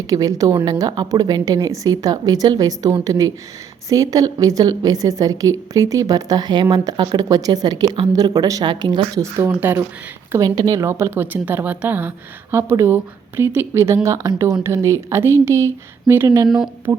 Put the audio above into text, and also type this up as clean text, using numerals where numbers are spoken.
వెళ్తూ ఉండగా అప్పుడు వెంటనే సీత విజల్ వేస్తూ ఉంటుంది. సీతల్ విజల్ వేసేసరికి ప్రీతి భర్త హేమంత్ అక్కడికి వచ్చేసరికి అందరూ కూడా షాకింగ్గా చూస్తూ ఉంటారు. ఇక వెంటనే లోపలికి వచ్చిన తర్వాత అప్పుడు ప్రీతి విధంగా అంటూ ఉంటుంది, అదేంటి మీరు నన్ను